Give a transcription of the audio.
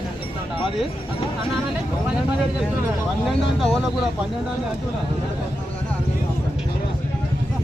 అది 12 అంటే ఓళ్ళ కూడా 12 అని అంటున్నా.